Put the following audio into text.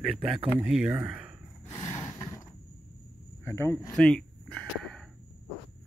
This back on here. I don't think.